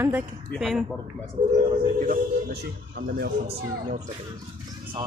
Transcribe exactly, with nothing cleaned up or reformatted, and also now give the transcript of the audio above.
عندك فين؟ في حاجات برضه مقاسات صغيرة زي كده ماشي، عامله مية وخمسين، مية وسبعين. أسعار.